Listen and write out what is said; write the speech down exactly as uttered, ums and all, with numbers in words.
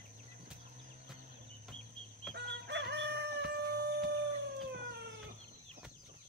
(no speech)